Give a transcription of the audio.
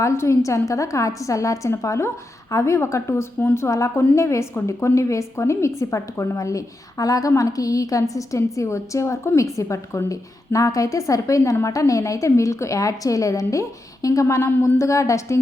పాలు చూపించాను కదా, కాచి చల్లార్చిన పాలు, అవి ఒక 2 స్పూన్స్ అలా కొన్ని వేసుకోండి. కొన్ని వేసుకొని మిక్సీ పట్టుకోండి. మళ్ళీ అలాగా మనకి ఈ కన్సిస్టెన్సీ వచ్చే వరకు మిక్సీ పట్టుకోండి. నాకైతే సరిపోయిందనమాట. నేనైతే మిల్క్ యాడ్ చేయలేదండి. ఇంకా మనం ముందుగా డస్టింగ్.